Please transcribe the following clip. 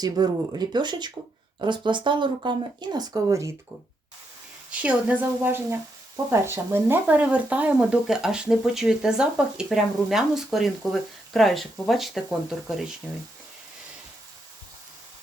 Беру ліпьошечку, розпластала руками і на сковорідку. Ще одне зауваження. По-перше, ми не перевертаємо, доки аж не почуєте запах і прям рум'яну скоринку ви краєшок побачите контур коричневий.